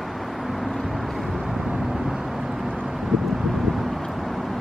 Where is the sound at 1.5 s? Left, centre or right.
Centre.